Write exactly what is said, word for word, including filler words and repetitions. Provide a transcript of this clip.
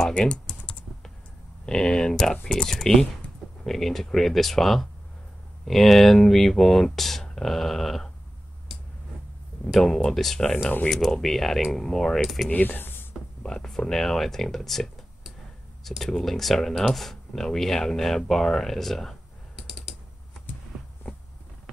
Login and .php. We're going to create this file, and we won't uh, don't want this right now. We will be adding more if we need, but for now I think that's it. So two links are enough. Now we have navbar as a